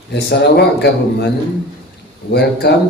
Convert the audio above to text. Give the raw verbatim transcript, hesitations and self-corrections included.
The Sarawak government welcomes.